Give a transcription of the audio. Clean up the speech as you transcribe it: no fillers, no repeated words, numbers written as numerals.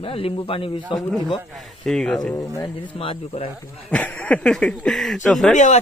ଲେମ୍ବୁ ପାନି ବି ସବୁ ଥିବ। ଠିକ୍ ଅଛି। ଆଉ ମେନ୍ ଜିନିଷ ମାଛ ବି କରାହେଇଥିବ। ତ ଫ୍ରେଣ୍ଡ।